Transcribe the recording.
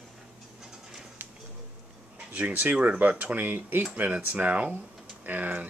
As you can see, we're at about 28 minutes now, and